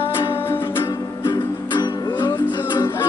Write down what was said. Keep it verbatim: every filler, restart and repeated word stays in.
Untuk.